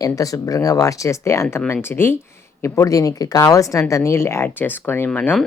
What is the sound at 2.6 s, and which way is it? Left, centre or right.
Speech, left.